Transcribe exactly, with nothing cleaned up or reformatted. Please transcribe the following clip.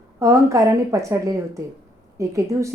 अहंकाराने पछाडलेले होते. एके दिवशी.